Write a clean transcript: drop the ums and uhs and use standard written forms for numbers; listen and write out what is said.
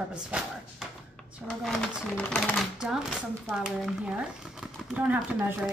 All-purpose flour. So we're going to go and dump some flour in here. You don't have to measure it.